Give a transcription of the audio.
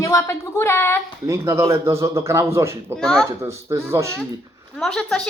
Łapek w górę. Link na dole do kanału Zosi, bo pamiętajcie, to jest Zosi. Może coś.